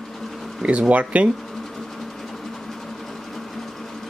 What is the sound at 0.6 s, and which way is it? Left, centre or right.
Speech, right.